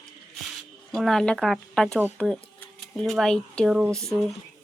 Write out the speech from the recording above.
നല്ല കട്ട ചോപ്പ്, ഇതിൽ വൈറ്റ് റോസ്.